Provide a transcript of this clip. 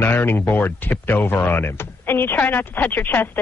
Ironing board tipped over on him. And you try not to touch your chest.